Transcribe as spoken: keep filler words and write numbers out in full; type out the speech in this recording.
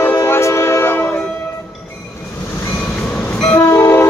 Class three railroad.